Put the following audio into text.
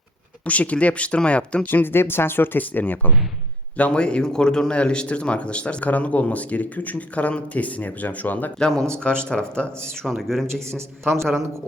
Bu şekilde yapıştırma yaptım. Şimdi de sensör testlerini yapalım. Lambayı evin koridoruna yerleştirdim arkadaşlar. Karanlık olması gerekiyor çünkü karanlık testini yapacağım şu anda. Lambamız karşı tarafta. Siz şu anda göremeyeceksiniz. Tam karanlık.